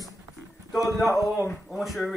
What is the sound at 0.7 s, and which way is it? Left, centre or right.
Speech, centre.